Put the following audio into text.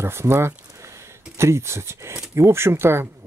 На 30. И, в общем-то,